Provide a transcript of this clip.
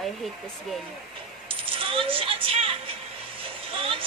I hate this game. Launch attack! Launch.